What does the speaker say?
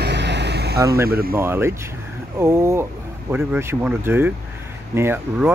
Unlimited mileage or whatever else you want to do. Now, right.